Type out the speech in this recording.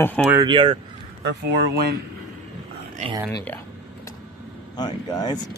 Where the other four went. And yeah. Alright, guys.